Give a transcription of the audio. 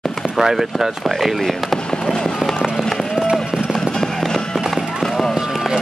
Private Touch by Alien.